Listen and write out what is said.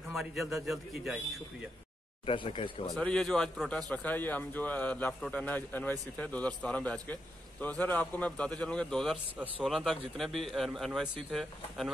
हमारी जल्द अज जल्द की जाए। शुक्रिया। प्रोटेस्ट रखा है इसके। सर, ये जो आज प्रोटेस्ट रखा है, ये हम जो left out NYC थे 2017 बैच के, तो सर आपको मैं बताते चलूँगा 2016 तक जितने भी NYC थे।